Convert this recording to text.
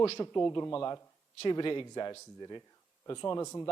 Boşluk doldurmalar, çeviri egzersizleri, sonrasında.